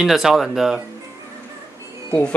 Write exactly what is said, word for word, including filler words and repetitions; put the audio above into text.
新的超人的部分。